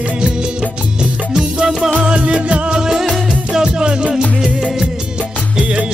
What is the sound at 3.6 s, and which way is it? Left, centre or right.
Music, right.